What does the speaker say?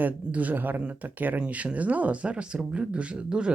Дуже гарно, так я раніше не знала, зараз роблю дуже, дуже.